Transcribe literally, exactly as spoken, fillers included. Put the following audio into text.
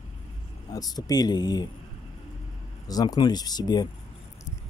Отступили и замкнулись в себе.